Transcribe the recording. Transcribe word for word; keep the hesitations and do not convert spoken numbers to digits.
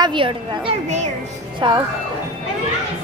Have Yoda though. These are rares. So.